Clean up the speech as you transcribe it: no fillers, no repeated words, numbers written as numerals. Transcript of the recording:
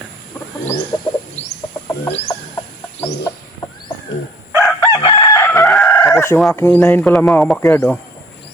Tapos yung aking inahin pala mga backyard, oh.